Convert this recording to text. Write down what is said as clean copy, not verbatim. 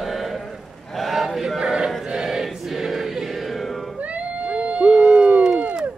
Happy birthday to you. Woo!